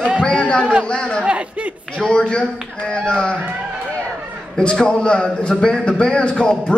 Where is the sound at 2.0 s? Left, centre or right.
Centre.